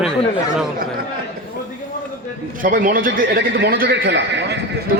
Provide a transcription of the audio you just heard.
সবাই মনোযোগ দিয়ে, এটা কিন্তু মনোযোগের খেলা।